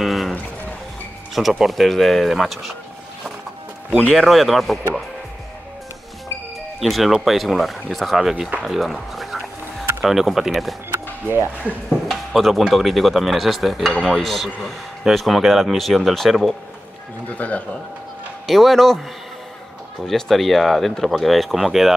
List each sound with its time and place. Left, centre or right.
0.0 s music: centre
1.6 s speech: centre
4.1 s speech: centre
6.8 s speech: centre
8.6 s music: centre
10.0 s speech: centre
10.9 s music: right
11.9 s speech: centre
17.4 s a man's voice: left
18.5 s speech: centre
20.1 s speech: centre